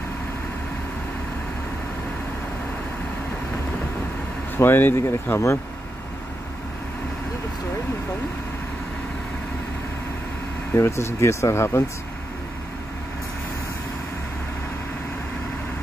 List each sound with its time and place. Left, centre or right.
4.6 s speech: left
10.7 s speech: left